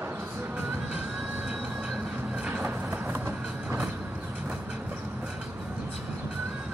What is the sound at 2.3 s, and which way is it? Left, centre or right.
Vehicle, centre.